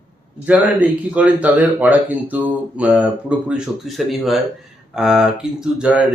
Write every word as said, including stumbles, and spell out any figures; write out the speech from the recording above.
যারা রেকি করেন তাদের অরা কিন্তু পুরোপুরি শক্তিশালী হয়, কিন্তু যারা।